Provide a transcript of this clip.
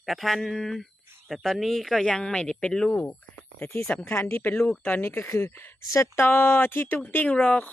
กระทัน แต่ตอนนี้ก็ยังไม่ได้เป็นลูก แต่ที่สำคัญที่เป็นลูกตอนนี้ก็คือสตอที่ตุ้งติ้งรอ